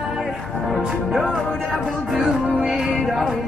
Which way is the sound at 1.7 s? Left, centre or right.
Centre.